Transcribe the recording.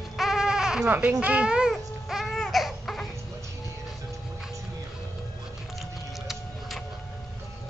You want Binky?